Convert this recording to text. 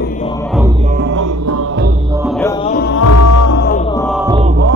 Ya.